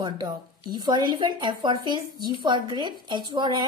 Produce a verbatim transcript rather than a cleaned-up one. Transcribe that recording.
For dog, E for elephant, F for fish, G for grapes, H for hen.